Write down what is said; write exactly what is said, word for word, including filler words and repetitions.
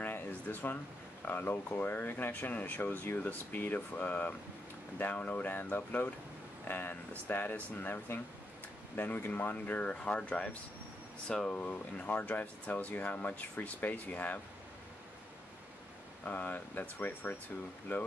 Internet is this one, uh, local area connection, and it shows you the speed of uh, download and upload and the status and everything. Then we can monitor hard drives. So in hard drives it tells you how much free space you have. Uh, let's wait for it to load.